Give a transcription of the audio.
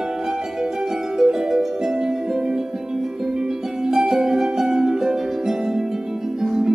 (no speech)